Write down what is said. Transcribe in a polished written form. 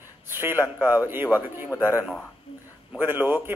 ශ්‍රී ලංකාව ඒ වගකීම දරනවා. මොකද ලෝකෙ.